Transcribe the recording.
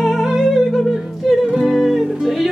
Ay, comencé a verte.